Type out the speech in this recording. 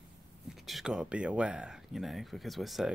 You just got to be aware, you know, because we're so